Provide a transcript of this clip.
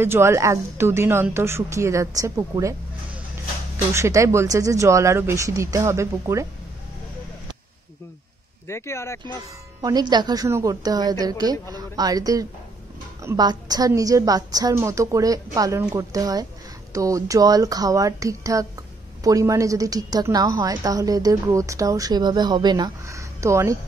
জল এক দুদিন অন্তর শুকিয়ে যাচ্ছে পুকুরে, তো সেটাই বলছে যে জল আরো বেশি দিতে হবে পুকুরে। দেখি আর এক মাস অনেক দেখাশোনা করতে হয় এদেরকে, আর এদের বাচ্চার নিজের বাচ্চার মতো করে পালন করতে হয়। তো জল খাওয়ার ঠিকঠাক পরিমাণে যদি ঠিকঠাক না হয় তাহলে এদের গ্রোথটাও সেভাবে হবে না। তো অনেক।